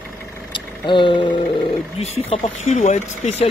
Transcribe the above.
Du filtre à particules ou à être spécial.